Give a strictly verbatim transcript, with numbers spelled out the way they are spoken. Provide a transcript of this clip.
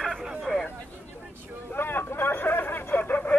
Развитие. Но наше развитие другое.